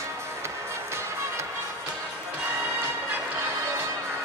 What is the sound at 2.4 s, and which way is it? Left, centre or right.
Music, right.